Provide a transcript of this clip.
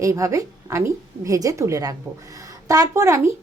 এইভাবে আমি ভেজে তুলে রাখবো। তারপর আমি